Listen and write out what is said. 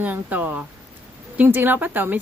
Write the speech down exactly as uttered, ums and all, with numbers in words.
มืองต่อ จริงๆแล้วป้าแต๋วไม่